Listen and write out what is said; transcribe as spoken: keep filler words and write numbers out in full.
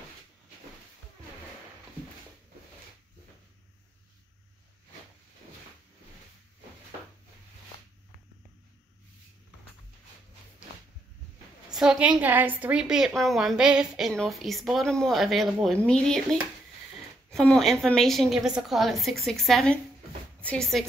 So again, guys, three bedroom, one bath in Northeast Baltimore, available immediately. For more information, give us a call at six six seven, two six.